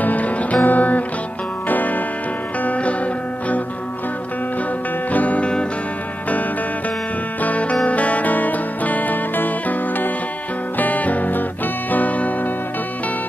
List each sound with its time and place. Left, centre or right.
0.0 s music: left
2.6 s music: left
5.1 s music: left
7.4 s music: left